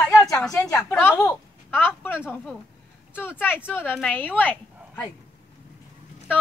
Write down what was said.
要讲先讲，不能重复。好，不能重复。祝在座的每一位，嗨。都。